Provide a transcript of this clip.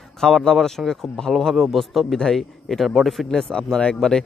খাবার দাবারের সঙ্গে খুব ভালোভাবে অভ্যস্ত বিধায় এটার বডি ফিটনেস আপনারা একবারে।